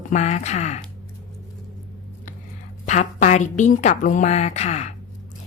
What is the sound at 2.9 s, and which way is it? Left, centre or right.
A woman's voice, left.